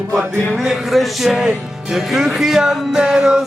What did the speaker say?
Купа дивних речей, яких я не.